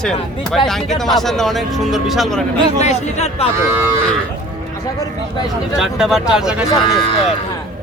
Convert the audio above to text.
ভাই টাঙ্কি তো মাশাআল্লাহ অনেক সুন্দর, বিশাল বড় একটা 20-22 লিটার পাবো আশা করি, 20-22 লিটার। চারটা বার চার জায়গায় সামনে স্কয়ার। হ্যাঁ।